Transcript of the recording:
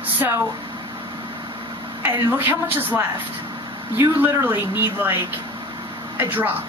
So, and look how much is left. You literally need like a drop.